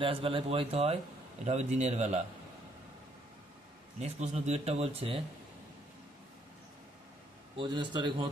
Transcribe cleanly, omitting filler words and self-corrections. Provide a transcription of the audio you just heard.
Dash বেলায় প্রবাহিত হয়, এটা হবে দিনের বেলা। নেক্সট প্রশ্ন দুয়েরটা বলছে ওজোন স্তরের ঘনত্ব।